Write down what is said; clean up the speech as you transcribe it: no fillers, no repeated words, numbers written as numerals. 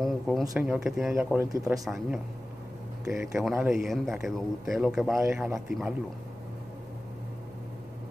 un señor que tiene ya 43 años, que es una leyenda, que usted lo que va es a lastimarlo.